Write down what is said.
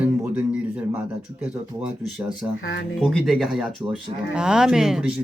모든 일들마다 주께서 도와주셔서 아멘. 복이 되게 하여 주옵시고 아멘. 주님 부르실.